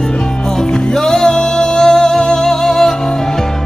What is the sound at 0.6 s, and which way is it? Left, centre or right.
Music, centre.